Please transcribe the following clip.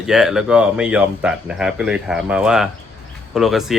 แยะแล้วก็ไม่ยอมตัดนะครับ ก็เลยถามมาว่า โคโลคาเซีย